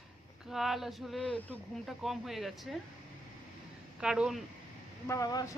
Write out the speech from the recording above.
কাল আসলে একটু ঘুমটা কম হয়ে গেছে, কারণ বাবা।